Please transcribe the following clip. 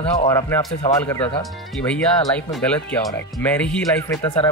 था और अपने आप से सवाल करता था कि भैया लाइफ में गलत क्या हो रहा है, मेरी ही लाइफ में इतना सारा